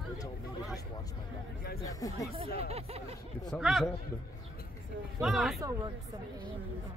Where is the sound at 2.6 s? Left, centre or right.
Right.